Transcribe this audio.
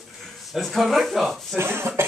Es correcto.